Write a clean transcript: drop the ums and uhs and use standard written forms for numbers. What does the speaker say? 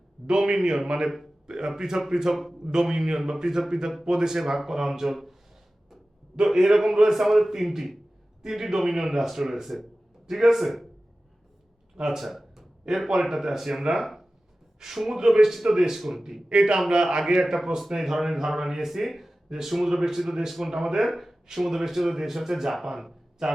Dominion মানে পৃথক পৃথক ডোমিনিয়ন বা পৃথক পৃথক প্রদেশে ভাগ করা অঞ্চল। তো এরকম রয়েছে আমাদের তিনটি তিনটি ডোমিনিয়ন রাষ্ট্র রয়েছে, ঠিক আছে। আচ্ছা, এরপরেরটাতে আসি আমরা, সমুদ্র বেষ্টিত দেশ কোনটি? এটা আমরা আগে একটা প্রশ্নে এই ধরনের ধারণা নিয়েছি যে সমুদ্র বেষ্টিত দেশ কোনটা। আমাদের সমুদ্র বেষ্টিত দেশ হচ্ছে জাপান।